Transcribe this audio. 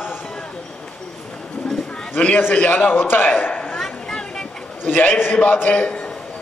दुनिया से जाना होता है तो जाहिर सी बात है।